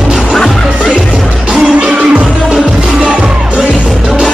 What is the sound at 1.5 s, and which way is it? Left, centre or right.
Music, right.